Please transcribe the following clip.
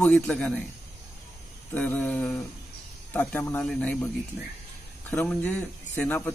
बघितलं का नाही? तर तात्या म्हणाले, नाही बघितलं. खरं म्हणजे सेनापती.